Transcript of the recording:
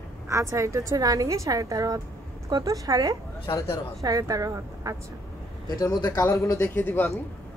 আচ্ছা, এটা হচ্ছে রানিং এ 13.5 হাত। কত? 13.5 হাত। 13.5 হাত। আচ্ছা, এটার মধ্যে কালারগুলো দেখিয়ে দিব আমি।